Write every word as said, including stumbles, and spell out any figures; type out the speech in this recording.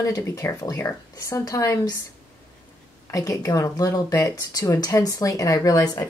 Wanted to be careful here. Sometimes I get going a little bit too intensely and I realize I've